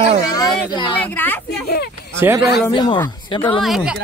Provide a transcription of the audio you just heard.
Gracias. Siempre es lo mismo, siempre es lo mismo.